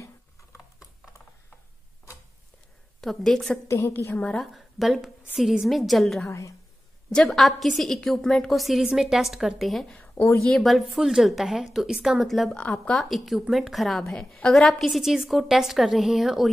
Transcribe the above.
तो आप देख सकते हैं कि हमारा बल्ब सीरीज में जल रहा है। जब आप किसी इक्विपमेंट को सीरीज में टेस्ट करते हैं और ये बल्ब फुल जलता है तो इसका मतलब आपका इक्विपमेंट खराब है। अगर आप किसी चीज को टेस्ट कर रहे हैं और